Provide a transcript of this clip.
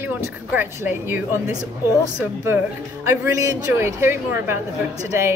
Really want to congratulate you on this awesome book. I really enjoyed hearing more about the book today.